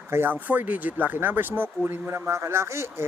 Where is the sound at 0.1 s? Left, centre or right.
Right.